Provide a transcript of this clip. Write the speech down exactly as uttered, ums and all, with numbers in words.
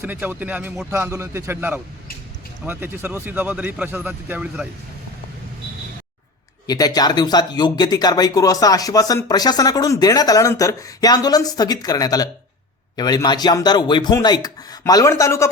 सेनेच्या वतीने आम्ही मोठं आंदोलन ते छेडणार आहोत. मग त्याची सर्वस्वी जबाबदारी ही प्रशासनाची त्यावेळीच राहील. येत्या चार दिवसात योग्य ती कारवाई करू असं आश्वासन प्रशासनाकडून देण्यात आल्यानंतर हे आंदोलन स्थगित करण्यात आलं. यावेळी माजी आमदार वैभव नाईक, मालवण तालुका.